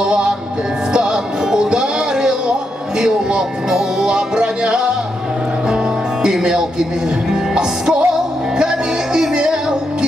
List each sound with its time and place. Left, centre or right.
0.0 s music: centre
6.2 s speech: centre
8.5 s music: centre